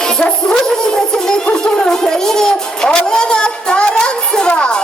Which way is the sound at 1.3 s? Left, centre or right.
Centre.